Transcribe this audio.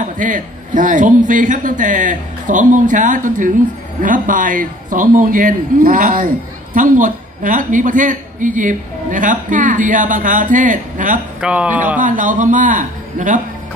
ประเทศ ใช่ ชมฟรีครับตั้งแต่2โมงเช้าจนถึงนะครับบ่าย2โมงเย็นนะครับทั้งหมดนะครับมีประเทศอียิปต์นะครับมีอินเดียบังคลาเทศนะครับ ก็ แถวบ้านเราพม่านะครับ